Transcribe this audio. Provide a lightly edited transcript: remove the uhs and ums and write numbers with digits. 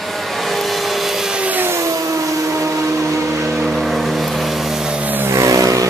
(no speech)